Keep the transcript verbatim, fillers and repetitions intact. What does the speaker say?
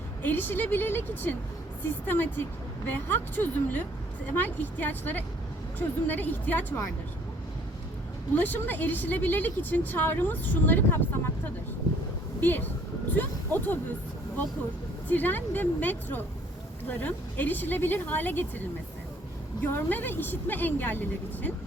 Erişilebilirlik için sistematik ve hak çözümlü temel ihtiyaçlara, çözümlere ihtiyaç vardır. Ulaşımda erişilebilirlik için çağrımız şunları kapsamaktadır. bir. Tüm otobüs, vapur, tren ve metroların erişilebilir hale getirilmesi. Görme ve işitme engelliler için.